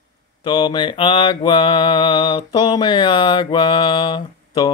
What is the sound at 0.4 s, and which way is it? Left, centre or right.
Mantra, centre.